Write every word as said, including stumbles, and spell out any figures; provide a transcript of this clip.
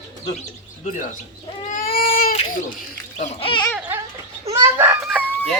Dur. Dur Yasin. Dur oğlum. Tamam. Gel.